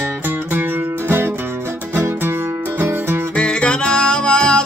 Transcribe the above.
Me ganaba.